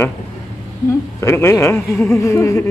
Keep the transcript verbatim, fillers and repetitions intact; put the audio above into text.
Hả? Chảy nước miếng hả?